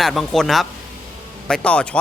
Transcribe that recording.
นาดบางคนนะครับ ไปต่อช็อต